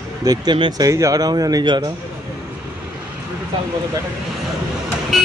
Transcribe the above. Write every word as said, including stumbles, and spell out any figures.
देखते हैं मैं सही जा रहा हूँ या नहीं जा रहा हूँ।